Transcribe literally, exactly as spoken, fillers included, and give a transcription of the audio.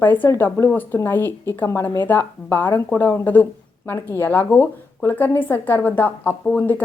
పైసలు డబ్బులు వస్తున్నాయి. ఇక మన మీద భారం కూడా ఉండదు. మనకి ఎలాగో కులకర్ణి సర్కార్ వద్ద అప్పు ఉంది.